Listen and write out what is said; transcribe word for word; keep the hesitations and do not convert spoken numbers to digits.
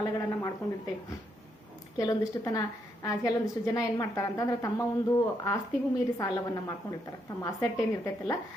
ಸಾಲಗಳನ್ನು ಮಾಡ್ಕೊಂಡಿರ್ತೇವೆ. ಕೆಲವೊಂದಿಷ್ಟು ತನ ಕೆಲವೊಂದಿಷ್ಟು ಜನ ಏನು ಮಾಡ್ತಾರೆ ಅಂತಂದ್ರೆ, ತಮ್ಮ ಒಂದು ಆಸ್ತಿಗೂ ಮೀರಿ ಸಾಲವನ್ನು ಮಾಡ್ಕೊಂಡಿರ್ತಾರೆ. ತಮ್ಮ ಅಸೆಟ್ ಏನು ಇರ್ತೈತಲ್ಲ.